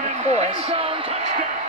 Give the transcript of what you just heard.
Of course.